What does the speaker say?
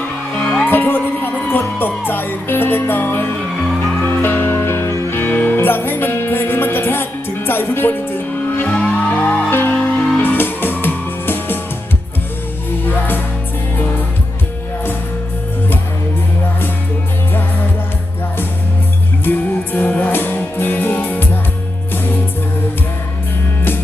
ขอโทษที่ทำให้ทุกคนตกใจสักเล็กน้อย อยากให้มันเพลงนี้มันกระแทกถึงใจทุกคนจริงๆ พยายามจะบอกกัน ได้เวลาก็น่ารักกัน หรือจะไรก็ยิ่งทำให้เธอนั้น